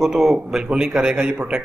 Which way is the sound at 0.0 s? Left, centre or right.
Centre.